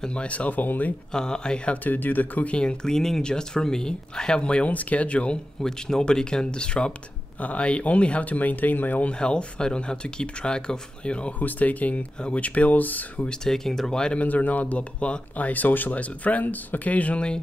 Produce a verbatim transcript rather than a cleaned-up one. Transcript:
and myself only. Uh, I have to do the cooking and cleaning just for me. I have my own schedule, which nobody can disrupt. Uh, I only have to maintain my own health. I don't have to keep track of, you know, who's taking uh, which pills, who's taking their vitamins or not, blah, blah, blah. I socialize with friends occasionally.